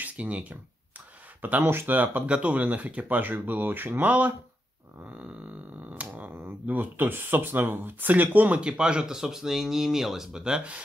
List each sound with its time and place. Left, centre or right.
0.0 s speech: right
2.2 s speech: right
3.2 s speech: right
5.0 s speech: right
5.9 s music: right
6.3 s speech: right
8.5 s speech: centre